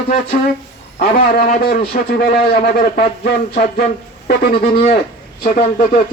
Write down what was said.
গিয়েছি। আবার আমাদের সচিবালয় আমাদের 5 জন 7 জন প্রতিনিধি নিয়ে সেখান থেকে।